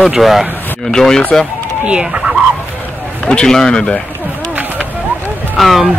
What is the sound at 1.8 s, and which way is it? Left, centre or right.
Speech, centre.